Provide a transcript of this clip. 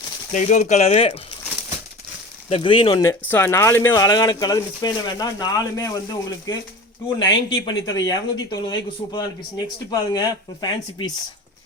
இந்த இது ஒரு கலரு, இந்த க்ரீன் ஒன்று. ஸோ நாலுமே ஒரு அழகான கலர், மிஸ் பண்ண வேண்டாம். நாலுமே வந்து உங்களுக்கு 290 பண்ணி தரேன். 290 ரூபாய்க்கு சூப்பரான பீஸ். நெக்ஸ்ட் பாருங்க, ஒரு ஃபேன்சி பீஸ்.